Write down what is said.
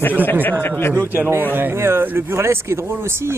Plus glauque qu'allant. Mais le burlesque est drôle aussi.